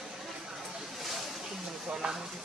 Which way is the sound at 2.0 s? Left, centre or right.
Right.